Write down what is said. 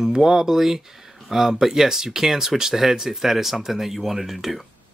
Wobbly, but yes, you can switch the heads if that is something that you wanted to do.